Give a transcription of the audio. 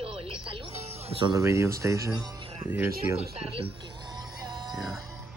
It's on the radio station, and here's the other station. Yeah.